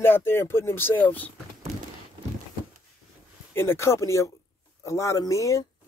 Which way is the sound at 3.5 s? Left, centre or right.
Left.